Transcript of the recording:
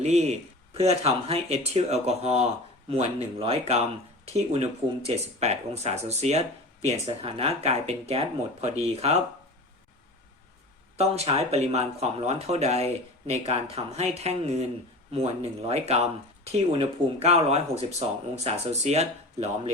รีเพื่อทำให้เอทิลแอลกอฮอล์มวล 100 กรัม ที่อุณหภูมิ 78 องศาเซลเซียส เปลี่ยนสถานะกลายเป็นแก๊สหมดพอดีครับ ต้องใช้ปริมาณความร้อนเท่าใดในการทำให้แท่งเงินมวล 100 กรัม ที่อุณหภูมิ 962 องศาเซลเซียสหลอมเหล